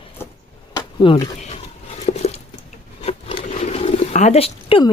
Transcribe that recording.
ನೋಡಿ, ಆದಷ್ಟು.